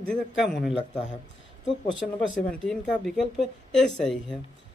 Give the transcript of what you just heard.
धीरे कम होने लगता है। तो क्वेश्चन नंबर 17 का विकल्प ए सही है।